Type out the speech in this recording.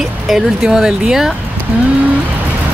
El último del día.